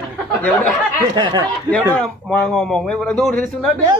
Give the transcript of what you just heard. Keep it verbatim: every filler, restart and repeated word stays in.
Ya udah. Ya udah mau ngomong we urang tuh dari Sunda deh.